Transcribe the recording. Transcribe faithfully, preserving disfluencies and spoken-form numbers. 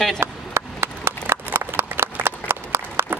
Seitsemän.